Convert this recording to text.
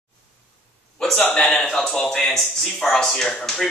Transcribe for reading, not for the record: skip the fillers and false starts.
What's up, Madden NFL 12 fans? Xifaras here from